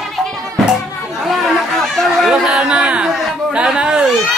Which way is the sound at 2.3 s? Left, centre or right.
Centre.